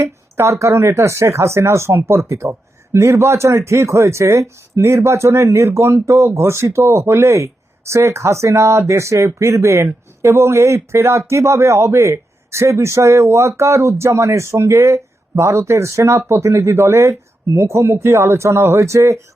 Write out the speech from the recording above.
তার কারণ এটা শেখ হাসিনা সম্পর্কিত। নির্বাচনে ঠিক হয়েছে, নির্বাচনের নির্ঘণ্ট ঘোষিত হলেই শেখ হাসিনা দেশে ফিরবেন এবং এই ফেরা কিভাবে হবে সে বিষয়ে ওয়াকার উজ্জামানের সঙ্গে ভারতের সেনা প্রতিনিধি দলের মুখোমুখি আলোচনা হয়েছে।